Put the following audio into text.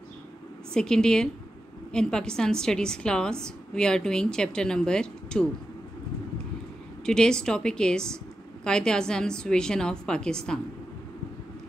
Second year in Pakistan Studies class, we are doing chapter number 2. Today's topic is Quaid-e-Azam's Vision of Pakistan.